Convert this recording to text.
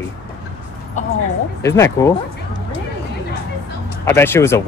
Oh. Isn't that cool? I bet you it was a